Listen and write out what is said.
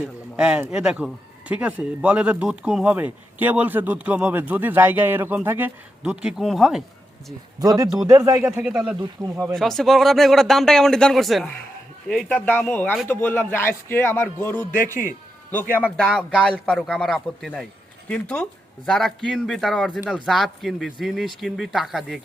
হ্যাঁ, এ দেখো, ঠিক আছে, বলে যে দুধ কম হবে, কে বলছে দুধ কম হবে? যদি জায়গা এরকম থাকে দুধ কি কম হয়? জি। যদি দুধের জায়গা থাকে তাহলে দুধ কম হবে না। সবচেয়ে বড় কথা, আপনি গোটার দামটা কেমন নির্ধারণ করছেন? এইটার দামও আমি তো বললাম যে আজকে আমার গরু দেখি লোকে আমাকে গাল পারুক, আমার আপত্তি নাই, কিন্তু যারা কিনবি তারা অরিজিনাল জাত কিনবি, জিনিস কিনবি টাকা দিয়ে।